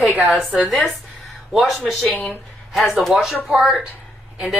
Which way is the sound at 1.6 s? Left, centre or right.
Centre.